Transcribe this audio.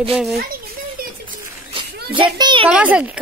Bye bye. Kawasaki.